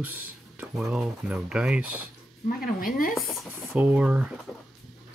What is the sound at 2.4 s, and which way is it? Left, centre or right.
Speech, left.